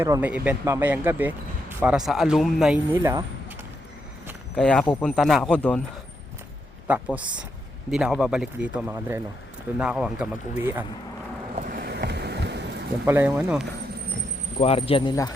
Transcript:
May event mamayang gabi para sa alumni nila. Kaya pupunta na ako doon. Tapos hindi na ako babalik dito, mga dre, no. Doon na ako hanggang mag-uwian. Yan pala yung ano, gwardiya nila.